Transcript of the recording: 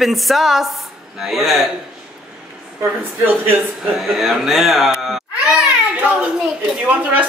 Sauce. Not yet. Corbin spilled his. I am now. If you want the rest.